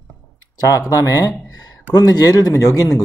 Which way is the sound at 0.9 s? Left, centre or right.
Left.